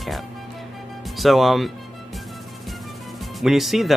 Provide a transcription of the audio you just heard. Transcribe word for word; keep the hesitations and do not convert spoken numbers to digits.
Can't. So, um, when you see them,